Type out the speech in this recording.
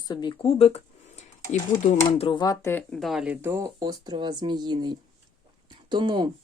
Собі кубик і буду мандрувати далі до острова Зміїний. Тому.